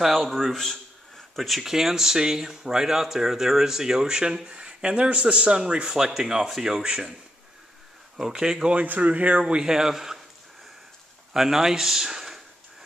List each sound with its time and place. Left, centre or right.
0.0 s speech: centre
6.8 s a man's voice: centre
8.2 s speech: centre
8.7 s speech: right
9.6 s speech: centre
11.3 s speech: centre